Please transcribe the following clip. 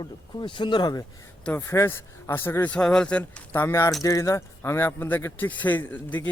খুবই সুন্দর হবে। তো ফ্রেন্ডস, আশা করি সবাই ভালো আছেন। তো আমি আর দেরি নয়, আমি আপনাদেরকে ঠিক সেই দিকে।